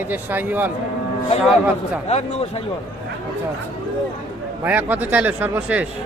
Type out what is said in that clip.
এই যে শাহিওয়াল ষাঁড় বাচ্চা। এক নম্বর শাহিওয়াল। আচ্ছা আচ্ছা, ভাইয়া কত চাইলো সর্বশেষ?